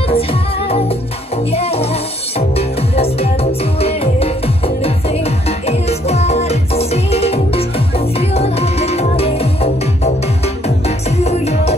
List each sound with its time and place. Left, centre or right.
0.1 s music: left